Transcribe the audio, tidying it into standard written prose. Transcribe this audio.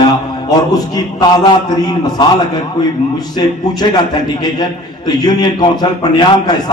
और उसकी ताज़ा तरीन मिसाल अगर कोई मुझसे पूछेगा ऑथेंटिकेशन, तो यूनियन काउंसिल पनियाम का।